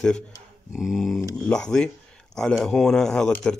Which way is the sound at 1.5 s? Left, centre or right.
Centre.